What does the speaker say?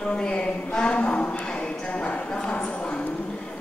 โรงเรียนบ้านหนองไผ่จังหวัดนครสวรรค์